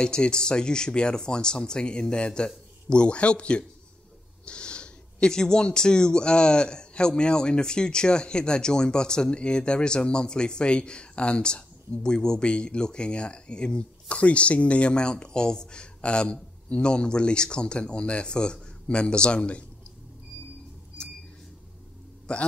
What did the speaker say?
So you should be able to find something in there that will help you. If you want to help me out in the future, hit that join button. There is a monthly fee, and we will be looking at increasing the amount of non-release content on there for members only. But